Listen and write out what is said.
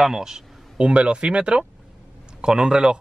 Un velocímetro con un reloj.